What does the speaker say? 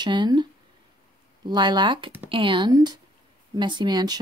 Lilac and Messy Mansion.